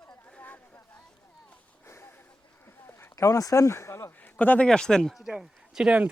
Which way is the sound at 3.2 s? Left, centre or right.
Left.